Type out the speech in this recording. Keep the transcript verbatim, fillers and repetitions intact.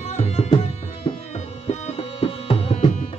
(no speech)